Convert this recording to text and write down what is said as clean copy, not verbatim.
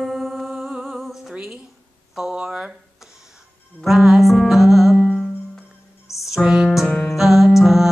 3, 4, rising up, straight to the top.